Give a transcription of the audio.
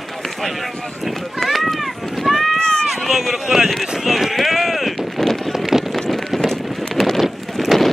Шулау керек қой, ана жерде, шулау керек. Ей!